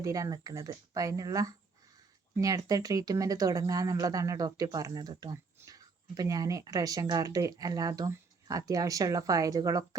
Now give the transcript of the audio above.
ഇതിലാണ് നിൽക്കുന്നത്. അപ്പം അതിനുള്ള ഇനി അടുത്ത ട്രീറ്റ്മെൻറ്റ് തുടങ്ങാമെന്നുള്ളതാണ് ഡോക്ടർ പറഞ്ഞത് കേട്ടോ. അപ്പം ഞാൻ റേഷൻ കാർഡ് എല്ലാതും അത്യാവശ്യമുള്ള ഫയലുകളൊക്കെ.